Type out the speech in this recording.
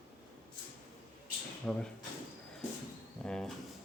બરાબર.